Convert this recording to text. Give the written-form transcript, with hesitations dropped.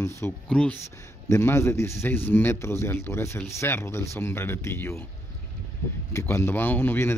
Su cruz de más de 16 metros de altura. Es el Cerro del Sombreretillo, que cuando va uno viene